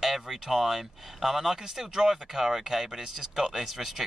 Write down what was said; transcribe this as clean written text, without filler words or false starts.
every time. And I can still drive the car okay, but it's just got this restricted.